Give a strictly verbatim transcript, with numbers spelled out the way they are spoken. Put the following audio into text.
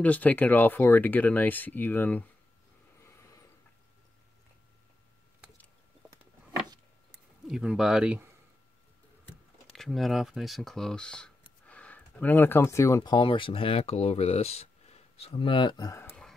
I'm just taking it all forward to get a nice even even body. Trim that off nice and close. I mean, I'm going to come through and palmer some hackle over this, so I'm not.